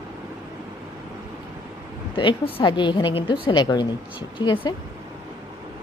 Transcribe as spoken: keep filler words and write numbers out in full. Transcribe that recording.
তো এরপর সাইডে এখানে কিন্তু সেলাই করে নিচ্ছি, ঠিক আছে।